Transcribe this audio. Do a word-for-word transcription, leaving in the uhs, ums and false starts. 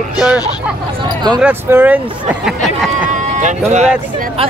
Picture. Congrats, parents. Congrats.